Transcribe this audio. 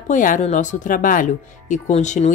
Apoiar o nosso trabalho e continue.